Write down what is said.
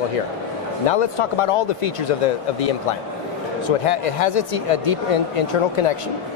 Here. Now let's talk about all the features of the implant. So it has its deep internal connection.